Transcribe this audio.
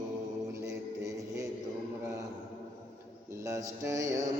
বলেতে হে তোমরা লাশটায়।